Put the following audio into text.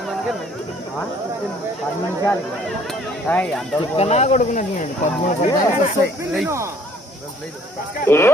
10 నిమిషాలు. కొడుకున్నట్టున్నాడు. 13 14 వస్తాయి.